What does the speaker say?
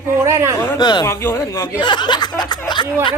ปูได้นะ เออ งอกอยู่ นั่นงอกอยู่ อยู่ว่า